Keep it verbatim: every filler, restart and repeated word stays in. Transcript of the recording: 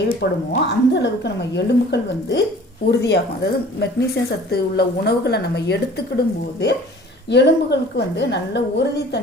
தேவைப்படுமோ அந்த அளவுக்கு நம்ம எலும்புகள் வந்து உறுதியாகும். அதாவது மெக்னீசியம் சத்து உள்ள உணவுகளை நம்ம எடுத்துக்கிடும் போது எலும்புகளுக்கு வந்து நல்ல உறுதித்தன்மை.